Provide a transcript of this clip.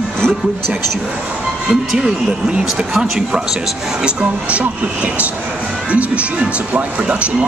Liquid texture. The material that leaves the conching process is called chocolate cakes. These machines supply production